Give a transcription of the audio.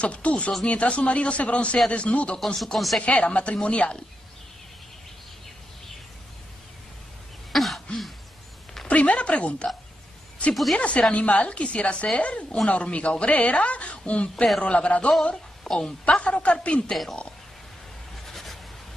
Obtusos mientras su marido se broncea desnudo con su consejera matrimonial. Primera pregunta. Si pudiera ser animal, quisiera ser una hormiga obrera, un perro labrador o un pájaro carpintero.